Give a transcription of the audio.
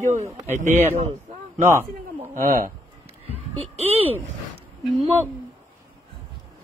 អីទៀតណោះអឺ អ៊ីអ៊ីមក។